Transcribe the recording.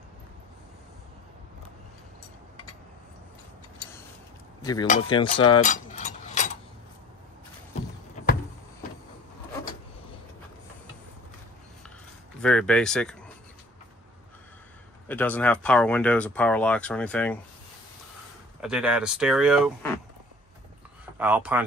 Give you a look inside. Very basic. It doesn't have power windows or power locks or anything. I did add a stereo, Alpine.